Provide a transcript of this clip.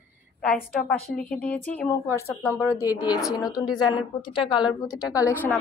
প্রাইসটাও পাশে লিখে দিয়েছি এবং হোয়াটসঅ্যাপ নম্বরও দিয়ে দিয়েছি। নতুন ডিজাইনের প্রতিটা কালার, প্রতিটা কালেকশন।